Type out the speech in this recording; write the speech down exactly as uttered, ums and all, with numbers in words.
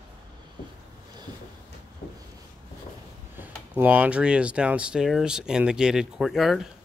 Laundry is downstairs in the gated courtyard.